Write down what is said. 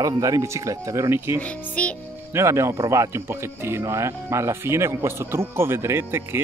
Ad andare in bicicletta, vero Niki? Sì. Noi l'abbiamo provati un pochettino, ma alla fine con questo trucco vedrete che